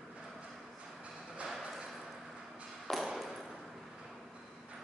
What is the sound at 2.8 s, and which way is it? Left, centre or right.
Ping, centre.